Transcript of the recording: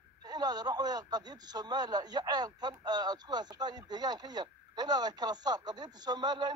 Inaad waxa weeye qadiyadda Somaliland iyo ceelkan aad ku haysataan iyo deegaanka yar, inaad kala saar qadiyadda Somaliland.